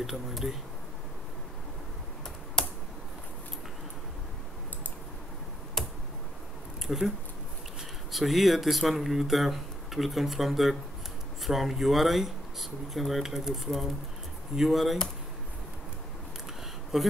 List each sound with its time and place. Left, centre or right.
0.0 s speech: centre
2.6 s computer keyboard: centre
5.8 s a sound: centre
6.9 s speech: centre
8.1 s speech: centre
16.9 s speech: centre